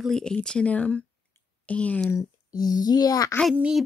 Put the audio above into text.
H&M, and yeah, I need